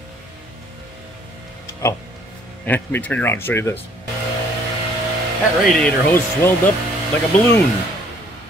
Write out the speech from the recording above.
Oh, let me turn you around and show you this. That radiator hose swelled up like a balloon.